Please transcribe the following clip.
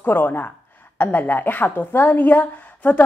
كورونا. أما اللائحة الثانية.